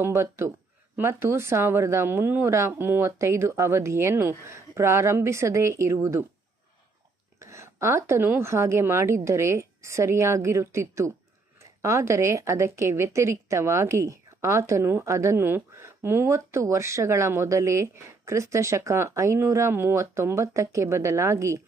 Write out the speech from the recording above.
9 ಮತ್ತು 1335 ಅವಧಿಯನ್ನು ಪ್ರಾರಂಭಿಸದೇ ಇರುವುದು. ಆತನು ಹಾಗೆ ಮಾಡಿದ್ದರೆ ಸರಿಯಾಗಿರುತ್ತಿತ್ತು. ಆದರೆ ಅದಕ್ಕೆ ವ್ಯತಿರಿಕ್ತವಾಗಿ ಆತನು ಅದನ್ನು 30 ವರ್ಷಗಳ ಮೊದಲೇ ಕ್ರಿಸ್ತಶಕ 539ಕ್ಕೆ ಬದಲಾಗಿ.